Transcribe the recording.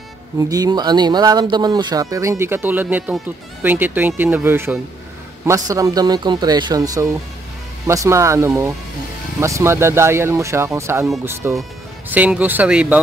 Hindi, ano eh, mararamdaman mo siya pero hindi katulad nitong 2020 na version. Mas ramdam mo yung compression, so mas maano mo, mas madadial mo siya kung saan mo gusto. Same goes sa rebound.